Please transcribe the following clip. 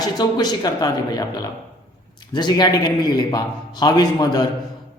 अशी चौकशी करता आली पाहिजे आपल्याला. जसे की या ठिकाणी मी लिहिले पहा, How is mother?